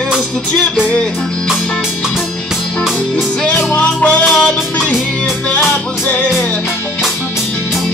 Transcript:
Mr. Jimmy. He said one word to me and that was it.